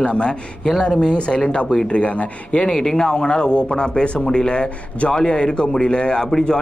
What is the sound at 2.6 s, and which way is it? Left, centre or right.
A man's voice, centre.